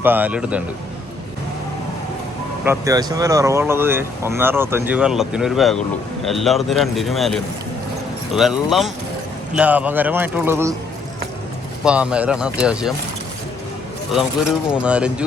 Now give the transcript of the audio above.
പാലെടുത്തിട്ടുണ്ട്. ഇവിടെ അത്യാവശ്യം വില കുറവുള്ളത് 1.65 വെള്ളത്തിനൊരു ബാഗുള്ളൂ. എല്ലായിടത്തും 2-ന് മേലെയാണ്. വെള്ളം ലാഭകരമായിട്ടുള്ളത് പാമേലാണ് അത്യാവശ്യം. അപ്പോൾ നമുക്കൊരു 3-4-5.